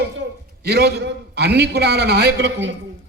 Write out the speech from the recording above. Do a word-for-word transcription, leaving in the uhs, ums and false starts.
ఈరోజు అన్ని కులాల నాయకులకు.